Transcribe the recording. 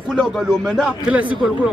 Kula ugali omena. Kila siku alikula.